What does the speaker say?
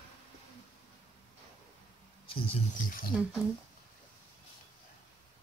像这个地方。